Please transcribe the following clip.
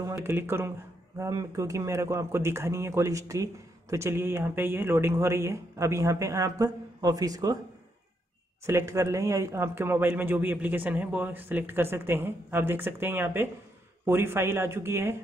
Click करूँगा क्योंकि मेरे को आपको दिखानी है कॉल हिस्ट्री। तो चलिए यहाँ पे ये लोडिंग हो रही है। अब यहाँ पे आप ऑफिस को सेलेक्ट कर लें या आपके मोबाइल में जो भी एप्लीकेशन है वो सेलेक्ट कर सकते हैं। आप देख सकते हैं यहाँ पे पूरी फाइल आ चुकी है।